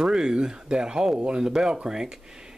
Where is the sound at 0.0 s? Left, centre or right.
Centre.